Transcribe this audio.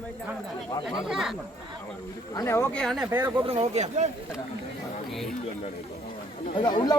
அண்ணே ஓகே, அண்ணே பேரை கூப்பிடுங்க. ஓகே. உள்ள.